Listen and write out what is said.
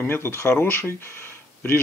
Метод хороший.